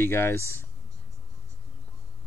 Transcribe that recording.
You guys.